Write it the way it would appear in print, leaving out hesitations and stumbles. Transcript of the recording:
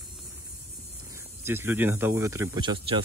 Здесь люди иногда ловят рыбу. Часто.